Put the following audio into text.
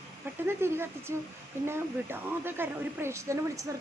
പെട്ടെന്ന് തിരി കത്തിച്ചു. പിന്നെ വിടാതെ ഒരു പ്രേക്ഷിതനെ വിളിച്ച് നിർത്തി.